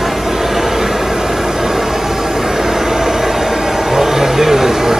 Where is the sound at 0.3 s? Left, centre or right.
Centre.